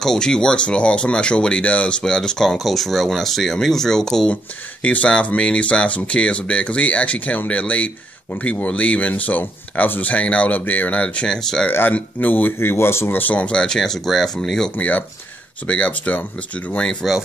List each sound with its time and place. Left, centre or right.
0.0 s speech: centre
4.8 s speech: left
11.2 s speech: centre
11.9 s speech: left
12.5 s speech: left
13.1 s speech: left
13.6 s speech: centre
14.8 s speech: left
17.0 s speech: centre